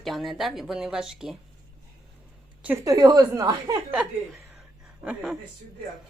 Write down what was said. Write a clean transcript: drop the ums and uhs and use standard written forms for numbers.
Тяне, да? Вони важкі. Чи хто його знає? Туди. Не сюди, а.